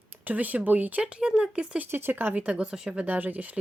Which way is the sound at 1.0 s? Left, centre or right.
Right.